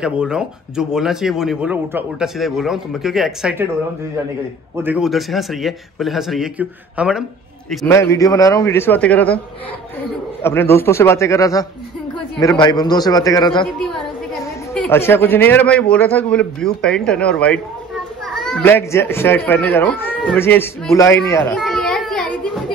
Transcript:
क्या बोल रहा हूँ, जो बोलना चाहिए वो नहीं बोल रहा हूँ, उल्टा सीधा ही बोल रहा हूँ। तो मैं क्योंकि एक्साइटेड हो रहा हूँ दिल्ली जाने के लिए। वो देखो उधर से हंस रही है, बोले हंस रही है क्यों? हाँ मैडम, मैं वीडियो बना रहा हूँ, वीडियो से बातें कर रहा था, अपने दोस्तों से बातें कर रहा था, मेरे भाई बंधुओं से बातें कर रहा था। अच्छा कुछ नहीं यार भाई, बोल रहा था कि बोले ब्लू पैंट है ना और white black shirt पहनने जा रहा हूँ, तो मुझे ये बुला ही नहीं आ रहा।